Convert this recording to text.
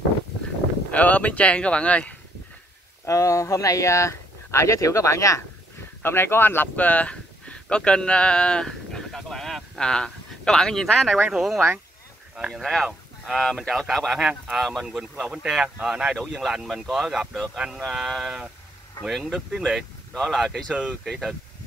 Ở Bến Tre các bạn ơi. Hôm nay giới thiệu các bạn nha. Hôm nay có anh Lộc có kênh. Các bạn ha. Các bạn có nhìn thấy anh này quen thuộc không các bạn? Nhìn thấy không? Mình chào tất cả các bạn ha. Mình Quỳnh Phước Lộc Bến Tre. Nay đủ duyên lành mình có gặp được anh Nguyễn Đức Tiến Liệt, đó là kỹ sư kỹ thuật.